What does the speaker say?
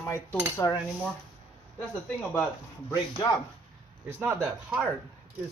My tools are anymore. That's the thing about brake job. It's not that hard.